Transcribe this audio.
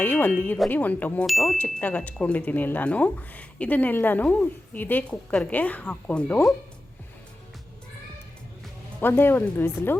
ಒಂದು ಈರುಳ್ಳಿ, ಒಂದು ಟೊಮೊಟೊ ಚಿಕ್ಕದಾಗಿ ಹಚ್ಕೊಂಡಿದ್ದೀನಿ ಎಲ್ಲನೂ. ಇದನ್ನೆಲ್ಲನೂ ಇದೇ ಕುಕ್ಕರ್ಗೆ ಹಾಕ್ಕೊಂಡು ಒಂದೇ ಒಂದು ವಿಸಿಲು.